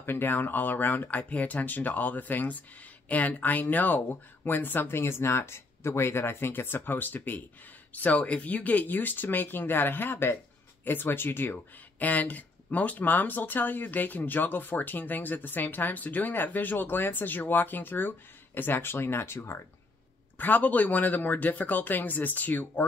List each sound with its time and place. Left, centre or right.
0.0 s speech: left
12.0 s speech: left
20.3 s speech: left